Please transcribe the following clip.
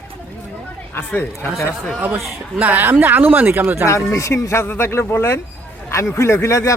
আছে, সাথে আছে। অবশ্যই না, এমনি আনুমানিক আমরা জানতে চাই। মেশিন সাথে থাকলে বলেন, আমি খুলে খুলে দিয়ে।